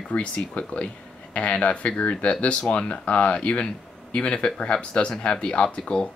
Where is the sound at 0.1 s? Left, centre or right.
Left.